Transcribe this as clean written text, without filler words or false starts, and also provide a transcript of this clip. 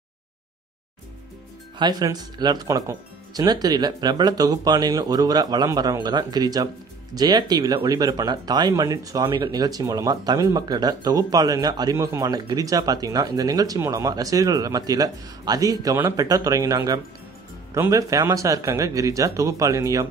Hi friends, எல்லாத்துக்கும் வணக்கம். சின்னத்திரையில் பிரபல தொகுப்பாளிகள் ஒருவராக வலம் வர்றவங்க தான் கிரிஜா. ஜெயா டிவியில் ஒளிபரப்பான தாய் மண்ணின் சுவாமிகள் நிகழ்ச்சி மூலமாக தமிழ் மக்களோட தொகுப்பாளன அறிமுகமான கிரிஜா பார்த்தீங்கன்னா இந்த நிகழ்ச்சி மூலமாக ரசிகர்கள் மத்தியில் அதிக கவனம் பெற்ற தொடங்கினாங்க. ரொம்ப ஃபேமஸாக இருக்காங்க கிரிஜா தொகுப்பாளினியா.